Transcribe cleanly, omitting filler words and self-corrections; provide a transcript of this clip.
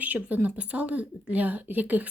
Щоб ви написали, для яких